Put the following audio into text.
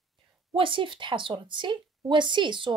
و C فتحة صورة C، و C صورة.